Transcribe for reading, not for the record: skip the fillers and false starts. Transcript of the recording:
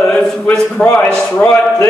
With Christ right